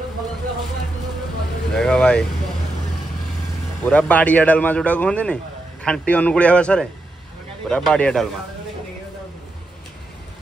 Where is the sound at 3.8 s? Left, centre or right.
Centre.